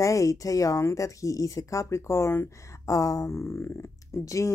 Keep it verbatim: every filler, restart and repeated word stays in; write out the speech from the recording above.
Say Taeyong that he is a Capricorn, um, Jin.